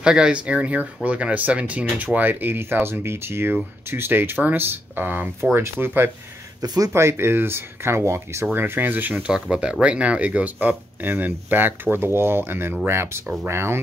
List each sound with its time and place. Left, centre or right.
0.0 s speech: centre; by 6.1 s right
6.6 s speech: right
6.9 s speech: right
8.5 s speech: right
9.2 s speech: centre; by 13.7 s right